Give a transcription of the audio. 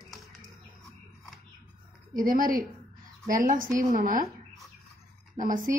இதே மாதிரி வெல்லம் சீவணும்னா நம்ம.